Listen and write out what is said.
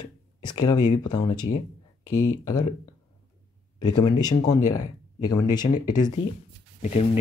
इसके अलावा ये भी पता होना चाहिए कि अगर रिकमेंडेशन कौन दे रहा है, recommendation it is the.